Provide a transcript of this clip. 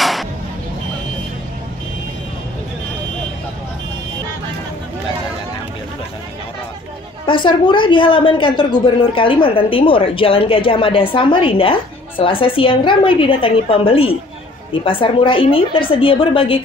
Pasar murah di halaman kantor Gubernur Kalimantan Timur, Jalan Gajah Mada, Samarinda, Selasa siang ramai didatangi pembeli. Di pasar murah ini tersedia berbagai